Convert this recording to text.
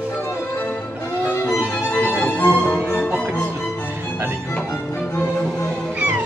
I think.